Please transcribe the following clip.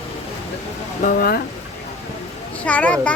বাবা। সারা।